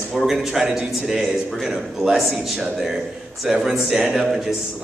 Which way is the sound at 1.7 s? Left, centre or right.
Centre.